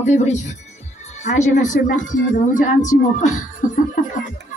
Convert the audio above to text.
Débrief. Ah, j'ai monsieur le maire qui va vous dire un petit mot.